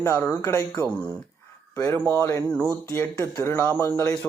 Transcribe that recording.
அருள் கிடைக்கும். பெருமாளின் 108 திருநாமங்களை.